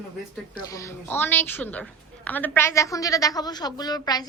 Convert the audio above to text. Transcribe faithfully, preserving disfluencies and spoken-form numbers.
Best একটা combination. অনেক সুন্দর। আমাদের প্রাইস এখন যেটা দেখাবো সবগুলোর প্রাইস।